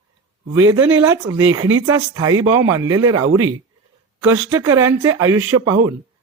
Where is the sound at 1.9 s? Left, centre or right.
Centre.